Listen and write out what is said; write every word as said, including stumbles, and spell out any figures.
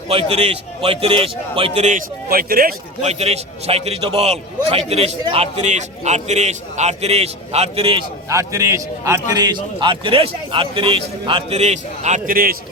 পঁয়ত্রিশ পঁয়ত্রিশ পঁয়ত্রিশ পঁয়ত্রিশ পঁয়ত্রিশ সাঁত্রিশ ডবল সাঁত্রিশ আটত্রিশ আটত্রিশ আটত্রিশ আটত্রিশ আটত্রিশ আটত্রিশ আটত্রিশ আটত্রিশ আটত্রিশ।